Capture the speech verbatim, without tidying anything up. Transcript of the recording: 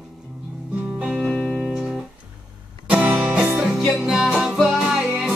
Эстрогеновая.